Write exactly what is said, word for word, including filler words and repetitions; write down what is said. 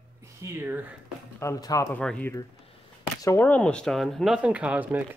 here on the top of our heater. So we're almost done. Nothing cosmic.